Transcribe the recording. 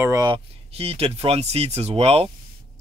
Heated front seats as well.